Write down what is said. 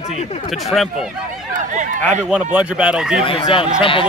To Tremple. Abbott won a bludger battle deep in the zone. Tremple.